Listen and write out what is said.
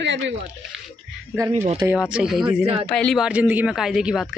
गर्मी बहुत है, ये बात सही कही दीदी ने, पहली बार जिंदगी में कायदे की बात।